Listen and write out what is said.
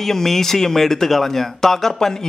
മീശയും എടുത്തു കളഞ്ഞ് തകർപ്പൻ.